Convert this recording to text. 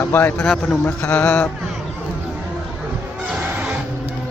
ไหว้พระธาตุพนมนะครับ